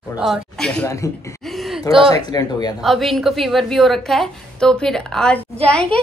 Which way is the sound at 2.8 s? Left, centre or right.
Centre.